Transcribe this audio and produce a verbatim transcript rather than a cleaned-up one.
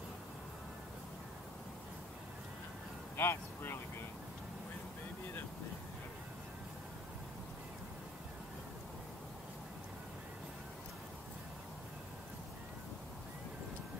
That's really good. Way to baby it up there.